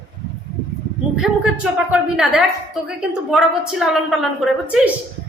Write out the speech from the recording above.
মুখে মুখে চোপা করবি না, দেখ তোকে কিন্তু বড় করছি লালন পালন করে, বুঝছিস?